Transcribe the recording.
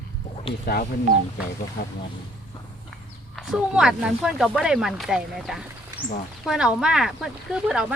พี่สาวเพิ่นมั่นใจบ่ครับงวดนี้ สู่งวดนั้นเพิ่นก็บ่ได้มั่นใจแหมจ้ะ บ่ เพิ่นเอามาเพิ่นคือเพิ่นเอามา